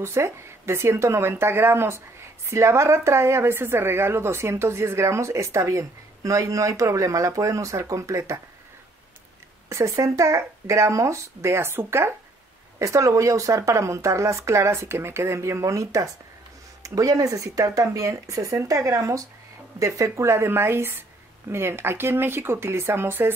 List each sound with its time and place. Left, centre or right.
0.0 s speech: right
9.7 s speech: right
12.7 s speech: right
16.8 s speech: right